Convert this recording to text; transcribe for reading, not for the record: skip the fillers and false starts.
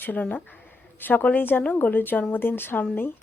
না। সকলেই জানো গোলুর জন্মদিন সামনেই।